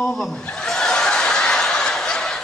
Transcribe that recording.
Bam.